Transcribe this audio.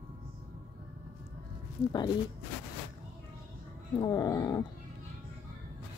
Buddy. Aww.